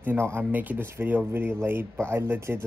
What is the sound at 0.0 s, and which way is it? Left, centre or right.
Speech, right.